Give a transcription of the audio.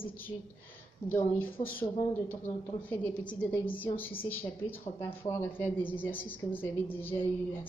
Études. Donc, il faut souvent de temps en temps faire des petites révisions sur ces chapitres, parfois refaire des exercices que vous avez déjà eu à